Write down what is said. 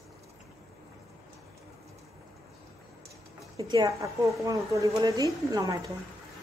এতিয়া আকৌ অকণমান উতলিবলৈ দি নমাই থওঁ।